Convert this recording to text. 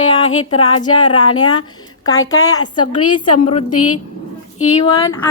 आहेत, राजा राण्या, काय काय सगळी समृद्धी. इवन.